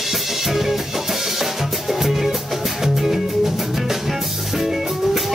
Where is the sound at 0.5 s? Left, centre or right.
Centre.